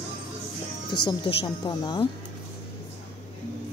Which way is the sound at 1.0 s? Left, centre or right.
Left.